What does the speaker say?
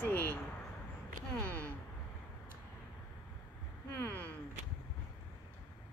See.